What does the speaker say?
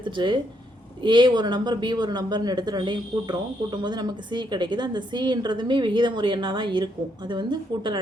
எடுத்துட்டு ஏ ஒரு number, B ஒரு நம்பர்னு எடுத்து ரெண்டையும் கூட்டுறோம். கூட்டும்போது நமக்கு சி கிடைக்குது. அந்த சின்றதுமே விகிதமுறு எண்ணாக தான் இருக்கும். அது வந்து கூட்டல்.